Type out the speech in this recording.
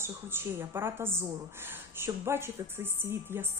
Очей, апарата зору, щоб бачити цей світ яскраво.